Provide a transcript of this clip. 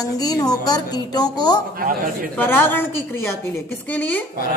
रंगीन होकर कीटों को परागण की क्रिया के लिए, किसके लिए?